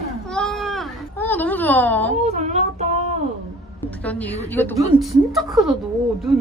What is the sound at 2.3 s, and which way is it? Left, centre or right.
Speech, centre.